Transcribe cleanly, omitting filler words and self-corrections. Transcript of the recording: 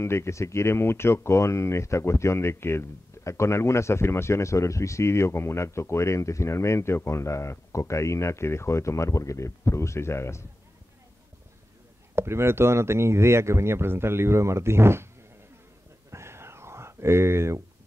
De que se quiere mucho con esta cuestión de que, con algunas afirmaciones sobre el suicidio como un acto coherente finalmente, o con la cocaína que dejó de tomar porque le produce llagas. Primero de todo, no tenía idea que venía a presentar el libro de Martín.